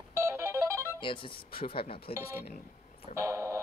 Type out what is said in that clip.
Yeah, it's just proof I've not played this game in forever.